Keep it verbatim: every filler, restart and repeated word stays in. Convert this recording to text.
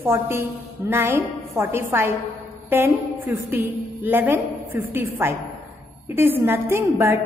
forty, nine forty-five, ten fifty, eleven fifty-five. It is nothing but.